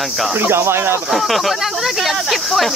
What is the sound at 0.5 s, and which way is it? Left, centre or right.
Speech, right.